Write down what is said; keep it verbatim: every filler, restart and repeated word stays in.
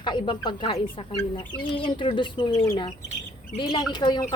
Kakaibang pagkain sa kanila. I-introduce mo muna bilang ikaw yung